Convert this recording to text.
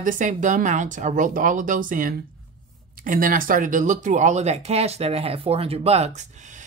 The amount. I wrote all of those in. And then I started to look through all of that cash that I had, $400.